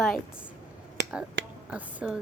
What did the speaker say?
Lights.